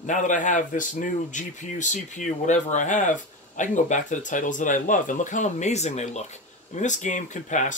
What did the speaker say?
Now that I have this new GPU, CPU, whatever I have, I can go back to the titles that I love, and look how amazing they look. I mean, this game can pass.